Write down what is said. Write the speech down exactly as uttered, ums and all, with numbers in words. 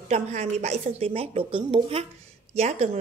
trăm hai mươi bảy xăng ti mét, độ cứng bốn H, giá gần.